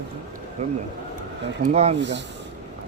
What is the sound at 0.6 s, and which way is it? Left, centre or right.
Speech, right.